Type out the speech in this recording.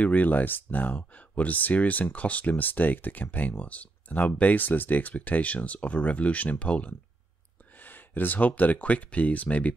Realized now what a serious and costly mistake the campaign was, and how baseless the expectations of a revolution in Poland. It is hoped that a quick peace may be.